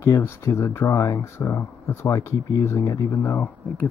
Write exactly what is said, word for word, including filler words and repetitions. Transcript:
gives to the drawing, so that's why I keep using it even though it gets